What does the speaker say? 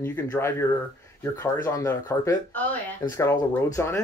And you can drive your cars on the carpet. Oh, yeah. And it's got all the roads on it.